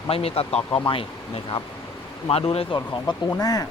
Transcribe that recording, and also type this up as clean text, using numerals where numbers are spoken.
ไม่มีตัดต่อกอไม้นะครับ มาดูในส่วนของประตูหน้า